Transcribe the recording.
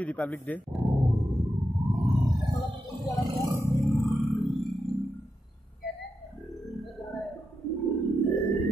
Republic Day.